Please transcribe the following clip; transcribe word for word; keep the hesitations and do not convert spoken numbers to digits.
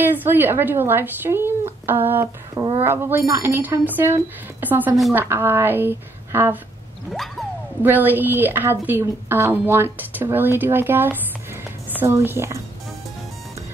Is, will you ever do a live stream? Uh, probably not anytime soon. It's not something that I have really had the um, want to really do, I guess. So yeah.